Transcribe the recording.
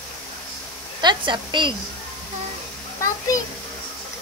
That's a pig. Papi.